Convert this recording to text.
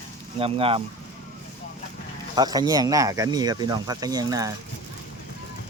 งามๆ ผักขะแยงนาก็มีครับพี่น้อง ผักขะแยงนา